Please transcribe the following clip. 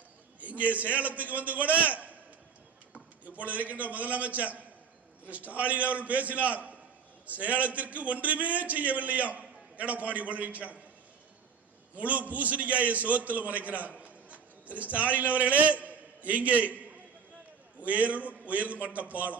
இங்கே சேலத்துக்கு வந்து கூட இப்பொழுது இருக்கின்ற முதலமைச்சர் திரு ஸ்டாலின் அவர்கள் பேசினார், சேலத்திற்கு ஒன்றுமே செய்யவில்லையாம் எடப்பாடி பழனிசாமி. முழு பூசணிக்காயை சோத்தில் மறைக்கிறார். திரு ஸ்டாலின் அவர்களே, இங்கே உயர்ந்த மட்ட பாலம்.